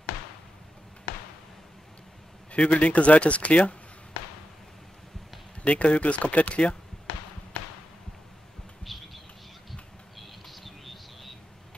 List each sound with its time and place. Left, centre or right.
2.5 s speech: left
5.6 s speech: left
8.8 s insect: centre
9.7 s a sound: centre